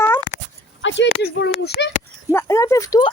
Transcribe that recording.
A që të zhbërë mushe? Najpierw tu.